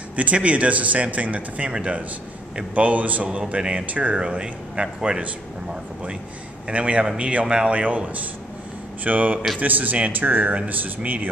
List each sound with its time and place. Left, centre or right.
0.1 s speech: right
4.2 s speech: centre
6.7 s speech: right